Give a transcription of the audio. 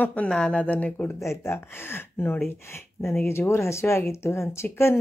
ನಾನು ಅದನ್ನೇ ಕುಡ್ದೆ ಆಯಿತಾ. ನೋಡಿ, ನನಗೆ ಜೋರು ಹಸಿವಾಗಿತ್ತು. ನಾನು ಚಿಕನ್.